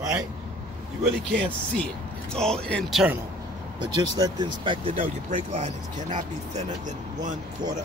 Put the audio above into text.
Right? You really can't see it. It's all internal. But just let the inspector know your brake linings cannot be thinner than 1/4.